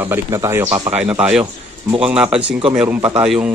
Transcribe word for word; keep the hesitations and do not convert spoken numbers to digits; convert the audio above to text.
Balik na tayo, papakain na tayo. Mukhang napansin ko meron pa tayong